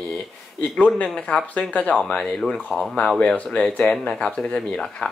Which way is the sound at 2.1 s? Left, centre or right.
Centre.